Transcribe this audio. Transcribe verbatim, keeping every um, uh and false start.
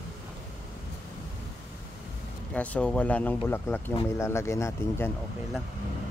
Kaso wala nang bulaklak yung may lalagay natin dyan. Okay lang.